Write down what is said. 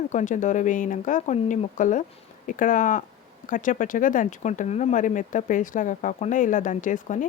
కొంచెం దూర వేయినాక కొన్ని ముక్కలు ఇక్కడ కచ్చపచ్చగా దంచుకుంటున్నాను. మరి మెత్త పేస్ట్ లాగా కాకుండా ఇలా దంచేసుకొని.